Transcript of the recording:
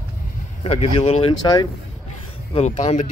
I'll give you a little insight, a little